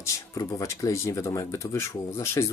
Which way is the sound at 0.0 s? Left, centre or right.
Left.